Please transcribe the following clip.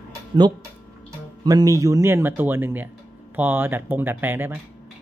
นุก มันมียูเนียนมาตัวหนึ่งเนี่ย พอดัดแปลงได้ไหม?